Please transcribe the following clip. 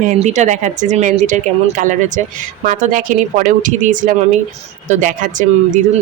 মেহেন্দিটা দেখাচ্ছে যে মেহেন্দিটার কেমন কালার হয়েছে। মা তো দেখেনি, পরে উঠিয়ে দিয়েছিলাম আমি, তো দেখাচ্ছে দিদুন।